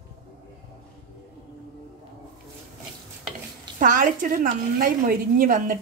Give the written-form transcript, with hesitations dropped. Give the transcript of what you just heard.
താളിച്ചത് നന്നായി മൊരിഞ്ഞ് വന്നിട്ട്.